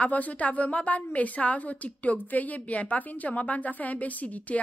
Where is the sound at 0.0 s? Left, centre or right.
Left.